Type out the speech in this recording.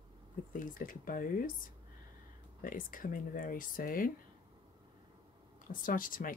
with these little bows that is coming very soon. I started to make